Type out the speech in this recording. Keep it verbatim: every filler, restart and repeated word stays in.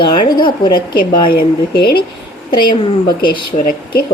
ಗಾಣಗಾಪುರಕ್ಕೆ ಬಾ ಎಂದು ಹೇಳಿ ತ್ರಯಂಬಕೇಶ್ವರಕ್ಕೆ.